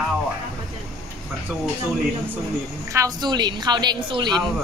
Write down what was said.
ข้าวอ่ะ มันสู้ลิ้นสู้ลิ้น ข้าวสู้ลิ้นข้าวเด้งสู้ลิ้น